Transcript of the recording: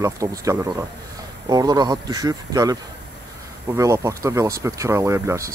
Avtobus gəlir ora. Orada rahat düşüb gəlib bu veloparkda velosiped kiralaya bilərsiniz.